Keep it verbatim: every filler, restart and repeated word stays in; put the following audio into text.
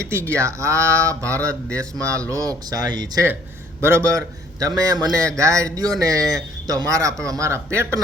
જીતી ગયા. આ ભારત દેશમાં લોકશાહી છે, બરોબર? તમે મને ગાયર દ્યો ને તો મારા મારા પેટના.